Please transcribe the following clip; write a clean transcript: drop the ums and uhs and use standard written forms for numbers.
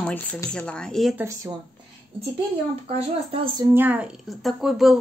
Мыльце взяла. И это все. И теперь я вам покажу, осталось у меня такой был.